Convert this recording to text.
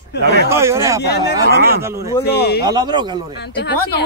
Con todo y oreja, a la mierda, la oreja. Sí. A la droga, la oreja. ¿Y cuánto?